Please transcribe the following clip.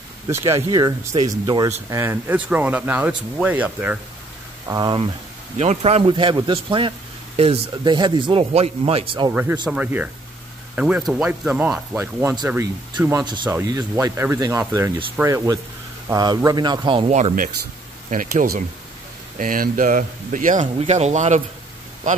This guy here stays indoors, and it's growing up now. It's way up there. The only problem we've had with this plant is they had these little white mites. Oh, right here, some right here. And we have to wipe them off like once every 2 months or so. You just wipe everything off of there and you spray it with rubbing alcohol and water mix, and it kills them. And but yeah, we got a lot of